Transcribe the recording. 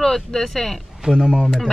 De ese. Pues no me voy a meter.